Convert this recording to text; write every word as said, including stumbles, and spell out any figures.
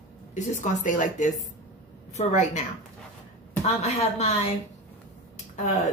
It's just gonna stay like this for right now. Um, I have my uh,